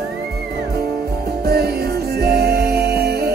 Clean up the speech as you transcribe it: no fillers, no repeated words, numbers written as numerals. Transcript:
May you